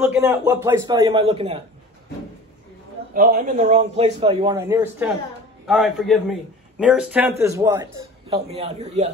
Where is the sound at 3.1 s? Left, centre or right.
Right.